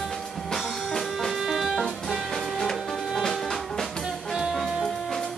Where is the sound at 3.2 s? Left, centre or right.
Centre.